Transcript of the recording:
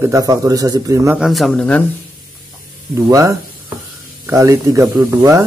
Kita faktorisasi prima kan sama dengan 2 kali 32